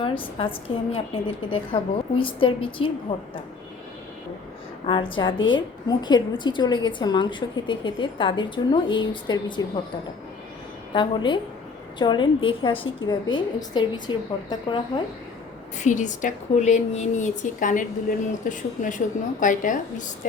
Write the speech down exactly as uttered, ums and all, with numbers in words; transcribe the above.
আজকে আমি আপনাদেরকে দেখাবো উইস্তার বিচির ভর্তা। আর যাদের মুখের রুচি চলে গেছে মাংস খেতে খেতে, তাদের জন্য এই উস্তার বিচির ভর্তাটা। তাহলে চলেন দেখে আসি কিভাবে উস্তার বিচির ভর্তা করা হয়। ফ্রিজটা খুলে নিয়ে নিয়েছি কানের দুলের মতো শুকনো শুকনো কয়টা উস্তা।